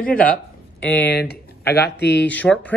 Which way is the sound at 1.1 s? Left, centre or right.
Left.